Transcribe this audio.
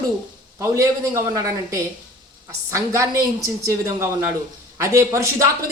పౌలు ఏ విధంగా ఉన్నాడనంటే ఆ సంఘాన్నే హింసించే విధంగా ఉన్నాడు. అదే పరిశుద్ధాత్మ.